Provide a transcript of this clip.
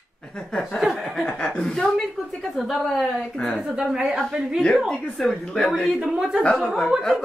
شفتو ملي كنتي كتهضر معايا appel vidéo. يا ودي جلس ولدي، الله وليد مو تتجرو.